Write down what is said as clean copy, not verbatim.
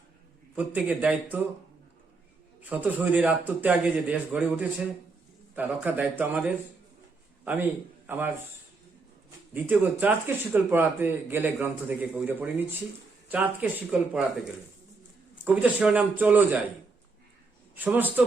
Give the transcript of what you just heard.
প্রত্যেকের দায়িত্ব। শত শহীদের আত্মত্যাগে যে দেশ গড়ে উঠেছে তা রক্ষার দায়িত্ব আমাদের। আমি আমার দ্বিতীয় চাঁদকে শিকল পড়াতে গেলে গ্রন্থ থেকে কবিতা পড়ে নিচ্ছি। চাঁদকে শিকল পড়াতে গেলে, কবিতার শিরোনাম চলো যাই। সমস্ত।